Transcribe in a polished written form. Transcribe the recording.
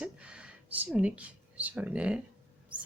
Şimdi şöyle.